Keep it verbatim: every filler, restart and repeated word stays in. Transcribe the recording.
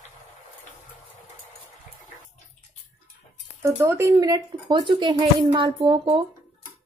तो दो तीन मिनट हो चुके हैं इन मालपुओं को।